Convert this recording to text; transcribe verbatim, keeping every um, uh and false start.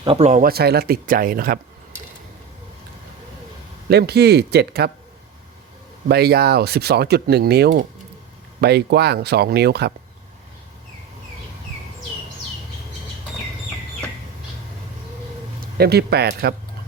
รับรองว่าใช้แล้วติดใจนะครับ เล่มที่ เจ็ด ครับ ใบยาว สิบสองจุดหนึ่ง นิ้ว ใบกว้าง สอง นิ้วครับ เล่มที่ แปด ครับ